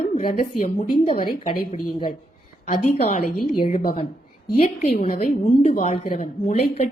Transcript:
ரகசியம் முடிந்தவரை கடைபிடியுங்கள். அதிகாலையில் எழுபவன், இயற்கை உணவை உண்டு வாழ்கிறவன், முளை.